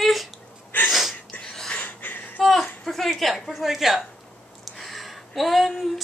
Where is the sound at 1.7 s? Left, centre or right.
Left.